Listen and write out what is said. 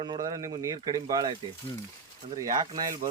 ನೋಡಿದ್ರೆ ನಿಮ್ಗೆ ನೀರ್ ಕಡಿಮೆ ಭಾಳ ಐತಿ. ಅಂದ್ರೆ ಯಾಕೆ ನಾ ಇಲ್ಲಿ.